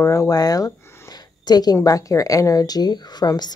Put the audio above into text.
For a while, taking back your energy from